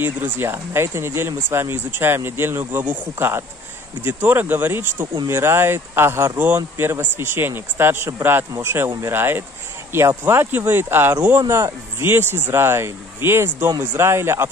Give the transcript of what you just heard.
Друзья, на этой неделе мы с вами изучаем недельную главу Хукат, где Тора говорит, что умирает Агарон, первосвященник, старший брат Моше умирает, и оплакивает Аарона весь Израиль, весь дом Израиля.